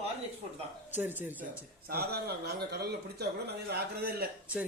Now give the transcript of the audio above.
Foreign export தான். சரி சரி சரி சரி. சாதாரண நாங்க கடல்ல பிடிச்சா கூட நாங்க இதை ஆக்குறதே இல்லை. சரி.